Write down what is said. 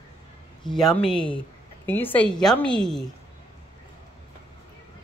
Yummy. Can you say yummy?